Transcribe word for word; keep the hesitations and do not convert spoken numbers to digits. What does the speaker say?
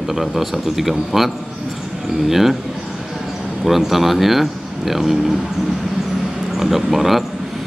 Rata seratus tiga puluh empat ininya ukuran tanahnya yang hadap barat.